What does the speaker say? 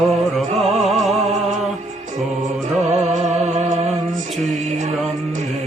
걸어가 고단치 않네.